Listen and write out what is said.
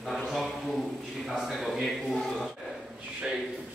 Na początku XIX wieku, to znaczy dzisiaj.